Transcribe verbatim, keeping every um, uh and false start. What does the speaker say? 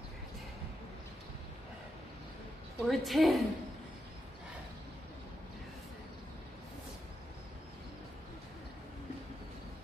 Fourteen.